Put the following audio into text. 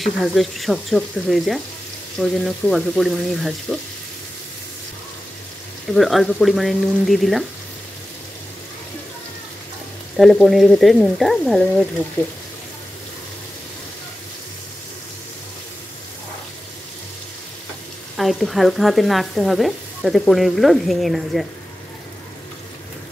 ভাজলে একটু শক্ত শক্ত হয়ে যায়, ওই জন্য খুব অল্প পরিমাণেই ভাজবো। এবার অল্প পরিমাণে নুন দিয়ে দিলাম, তাহলে পনিরের ভেতরে নুনটা ভালোভাবে ঢুকবে। আর একটু হালকা হাতে নাড়তে হবে যাতে পনিরগুলো ভেঙে না যায়।